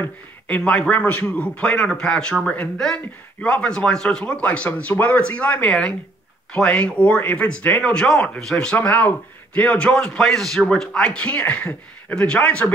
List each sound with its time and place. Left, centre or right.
0.0 s a man's voice: centre
8.7 s a man's voice: centre